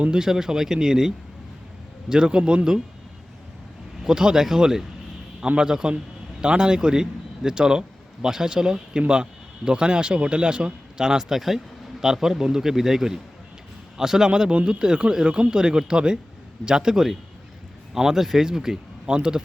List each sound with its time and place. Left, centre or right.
0.0 s a man's voice: centre
4.0 s a man's voice: centre